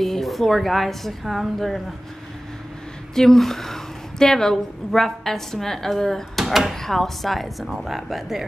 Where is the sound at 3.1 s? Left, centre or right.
Centre.